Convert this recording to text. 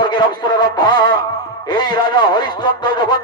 অপ্সরা রম্ভা, এই রাজা হরিশ্চন্দ্র যখন